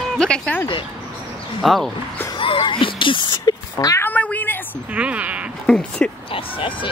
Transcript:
Look, I found it. Oh. Ah, my weenus!